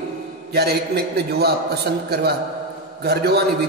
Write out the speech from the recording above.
જ્યારે એકમેકને જોવા, પસંદ કરવા, ઘર જોવાની.